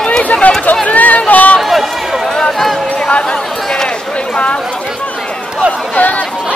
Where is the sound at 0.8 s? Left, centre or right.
Left.